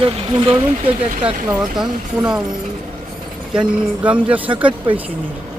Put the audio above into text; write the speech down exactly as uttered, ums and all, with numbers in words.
गुंडाळून त्याच्यात टाकला होता आणि पुन्हा त्यांनी गमजा सकट पैसे नेले.